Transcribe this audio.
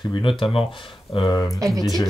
Notamment des jeux.